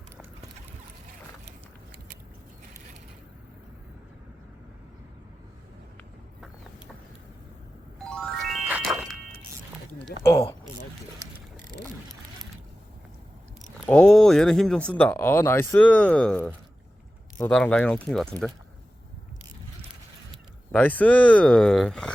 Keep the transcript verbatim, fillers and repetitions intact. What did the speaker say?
어. 오, 얘는 힘 좀 쓴다. 아, nice. 너 나랑 라인 엉킨 것 같은데? Nice.